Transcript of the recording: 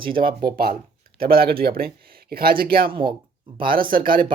C જવાબ, ભોપાલ. ત્યારબાદ આગળ જોઈએ આપણે કે ખાલી જગ્યા ભારત સરકારે.